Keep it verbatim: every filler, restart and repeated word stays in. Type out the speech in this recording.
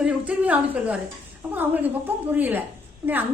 திரும்பி அப்படி சொல்லுவார். அப்போ அவங்களுக்கு எப்பவும் புரியல. உடனே.